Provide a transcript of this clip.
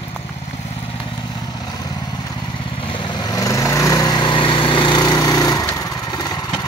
(no speech)